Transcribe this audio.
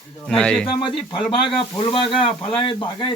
नाही. शेतामध्ये फलबागा, फुलबागा, फलायत बागायत.